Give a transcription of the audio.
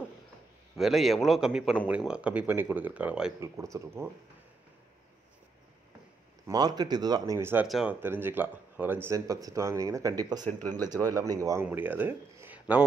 விலை எவ்வளோ கம்மி பண்ண முடியுமோ கம்மி பண்ணி கொடுக்குறதுக்கான வாய்ப்புகள் கொடுத்துருக்கோம். மார்க்கெட் இதுதான், நீங்கள் விசாரித்தா தெரிஞ்சுக்கலாம். ஒரு 5 சென்ட் 10 சென்ட் வாங்குனீங்கன்னா கண்டிப்பாக சென்ட் 2 லட்ச ரூபா இல்லாமல் நீங்கள் வாங்க முடியாது. நம்ம.